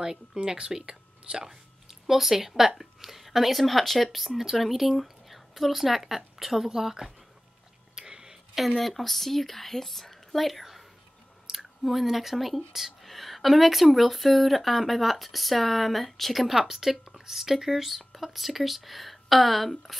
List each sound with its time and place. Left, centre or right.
0.0 s a woman's voice: right
7.9 s a sound: right
8.5 s speech: centre
16.5 s speech: centre